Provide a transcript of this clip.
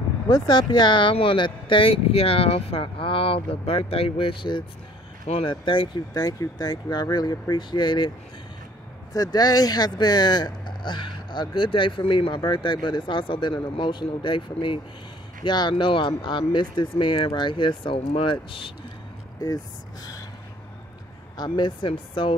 What's up, y'all? I want to thank y'all for all the birthday wishes. I want to thank you, thank you, thank you. I really appreciate it. Today has been a good day for me, my birthday, but it's also been an emotional day for me. Y'all know I miss this man right here so much. I miss him so,